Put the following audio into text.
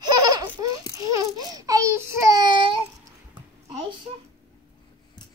Aisha. Aisha.